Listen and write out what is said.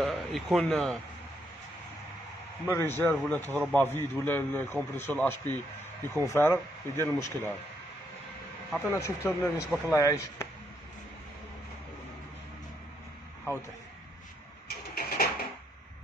يكون من réserve ولا تضرب à vide ولا ال compresseur HP يكون فارغ يدير المشكل هذا. عطينا تشوف تورنيفيس بارك الله يعيشك. حاول تحت.